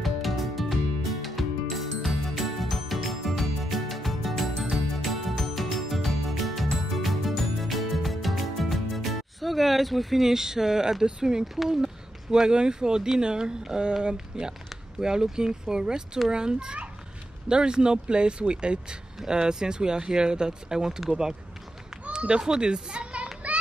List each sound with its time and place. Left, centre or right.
0.0 s music: centre
11.1 s speech: right
11.4 s speech: centre
11.8 s speech: right
22.6 s speech: right
23.4 s children playing: right